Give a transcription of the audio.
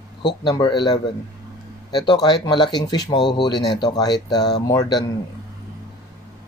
Hook number 11. Ito, kahit malaking fish mahuhuli na ito, kahit more than